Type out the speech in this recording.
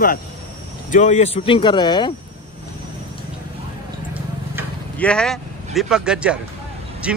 बात, जो ये शूटिंग कर रहे हैं ये है दीपक गज्जर, जिन।